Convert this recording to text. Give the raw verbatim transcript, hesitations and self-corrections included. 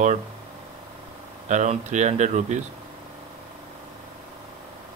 Around three hundred rupees.